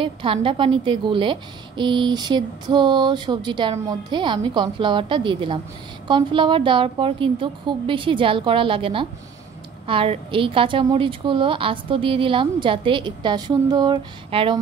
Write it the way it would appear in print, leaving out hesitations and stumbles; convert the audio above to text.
ঠান্ডা পানিতে গুলে এই সেদ্ধ সবজিটার মধ্যে আমি কর্নফ্লাওয়ারটা দিয়ে দিলাম। কর্নফ্লাওয়ার দেওয়ার পর কিন্তু খুব বেশি জাল করা লাগে না। আর এই কাঁচামরিচগুলো আস্ত দিয়ে দিলাম যাতে একটা সুন্দর অ্যারোমা।